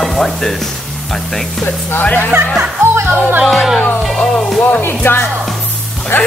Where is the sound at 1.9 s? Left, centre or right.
Left.